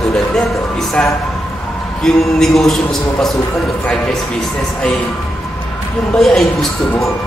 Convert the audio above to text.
Tulad nito, isa, yung negosyo mo sa mapasukan, yung franchise business ay yung ba ay gusto mo.